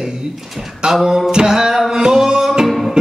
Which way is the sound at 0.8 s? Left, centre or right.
Centre.